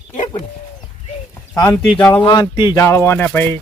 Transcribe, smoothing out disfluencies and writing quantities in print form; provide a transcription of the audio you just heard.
એક મિનિટ. શાંતિ જાળવો, શાંતિ જાળવો ને ભાઈ.